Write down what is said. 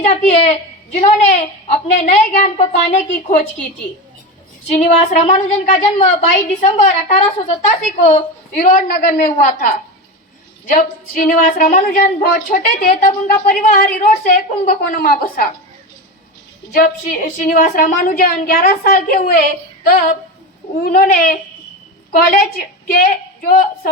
जाती है जिन्होंने अपने नए ज्ञान को पाने की खोज की थी। श्रीनिवास रामानुजन का जन्म 22 दिसंबर 1887 को ईरोड नगर में हुआ था। जब श्रीनिवास रामानुजन बहुत छोटे थे तब उनका परिवार ईरोड से कुंभकोणम बसा। जब श्रीनिवास रामानुजन 11 साल के हुए तब उन्होंने कॉलेज के जो